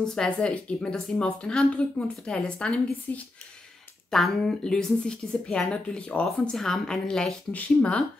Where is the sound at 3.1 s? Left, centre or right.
Left.